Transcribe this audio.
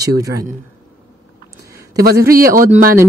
Children. The 43-year-old man.